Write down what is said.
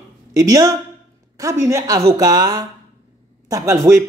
Ebyen, kabinè avoka a ta pral voye.